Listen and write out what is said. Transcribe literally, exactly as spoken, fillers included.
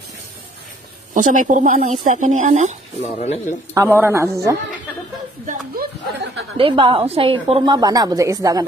Unsa may porma ang isda kani ana? Mara na sila. Ah, mao ra na siya. Di ba unsay porma ba na ba isda nga?